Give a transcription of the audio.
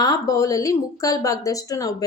ಆ ಬೌಲಲ್ಲಿ ಮುಕ್ಕಾಲು ಭಾಗದಷ್ಟು ನಾವು.